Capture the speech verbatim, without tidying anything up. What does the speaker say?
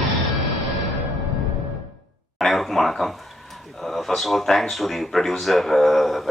அனைவருக்கும் வணக்கம். First of all, thanks to the producer.